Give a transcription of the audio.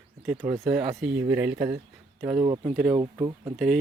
ते थोडंसं अशी हिरवी राहील का तेव्हा तो आपण तरी उपटू, पण तरी.